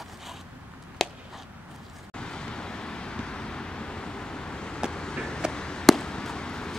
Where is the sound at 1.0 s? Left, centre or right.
Centre.